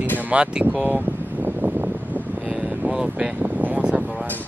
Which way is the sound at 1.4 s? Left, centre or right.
Right.